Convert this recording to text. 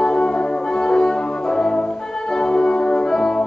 (no speech)